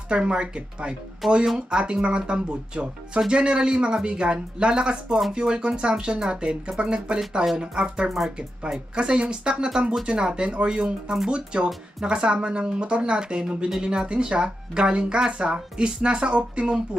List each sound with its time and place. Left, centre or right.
0.1 s speech: centre
1.2 s speech: centre
1.7 s speech: centre